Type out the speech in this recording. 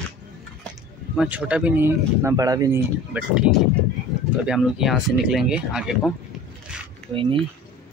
इतना छोटा भी नहीं है, इतना बड़ा भी नहीं है, बट ठीक है। तो अभी हम लोग यहाँ से निकलेंगे आगे को, कोई नहीं।